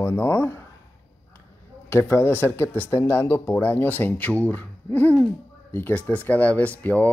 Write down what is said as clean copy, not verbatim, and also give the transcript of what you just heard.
¿No? Qué feo de ser que te estén dando por años en chur y que estés cada vez peor.